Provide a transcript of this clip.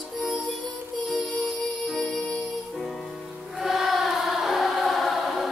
Will you be?